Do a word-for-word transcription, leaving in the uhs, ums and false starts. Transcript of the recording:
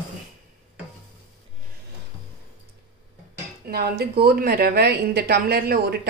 நான் வந்து கோதுமை ரவை இந்த டம்ளரில் ஒரு